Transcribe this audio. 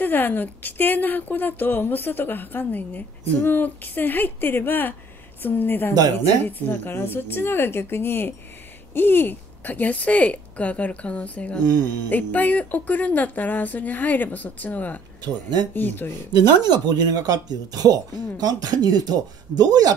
ただ規定の箱だと重さとか測んないね。その規定に入ってればその値段で一律だから、そっちの方が逆にいいか、安く上がる可能性が、でいっぱい送るんだったらそれに入ればそっちの方がそうだね。いいという。で、何がポジネガかっていうと、簡単に言うと、どうやっ